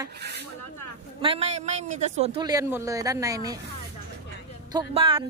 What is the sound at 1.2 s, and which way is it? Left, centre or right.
A man's voice, centre.